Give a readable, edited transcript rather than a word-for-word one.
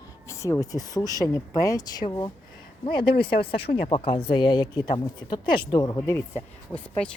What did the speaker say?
Всі оці сушені, печиво. Ну, я дивлюся, ось Сашуня показує, які там оці. То теж дорого, дивіться, ось печиво.